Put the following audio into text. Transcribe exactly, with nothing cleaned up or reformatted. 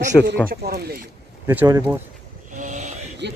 Uchta tuqqan. To'rtinchi qorindagi. Necha oylik bo'g'oz?